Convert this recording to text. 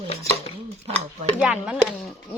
เผาไป ย่านมันอัน